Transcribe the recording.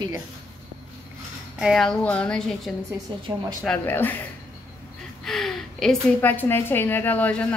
Filha. É a Luana, gente, eu não sei se eu tinha mostrado ela. Esse patinete aí não é da loja, não.